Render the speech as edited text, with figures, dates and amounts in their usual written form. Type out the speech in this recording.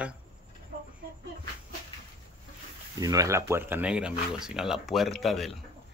Y no es la puerta negra, amigos, sino la puerta del